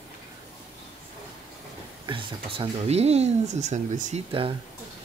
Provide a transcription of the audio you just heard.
Se está pasando bien su sangrecita.